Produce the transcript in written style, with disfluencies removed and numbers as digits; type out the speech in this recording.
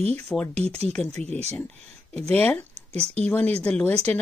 For D3 configuration, where this E1 is the lowest